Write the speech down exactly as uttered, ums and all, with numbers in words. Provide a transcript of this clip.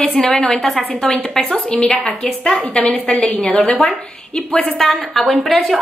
diecinueve noventa, o sea, ciento veinte pesos. Y mira, aquí está. Y también está el delineador de One. Y pues están a buen precio.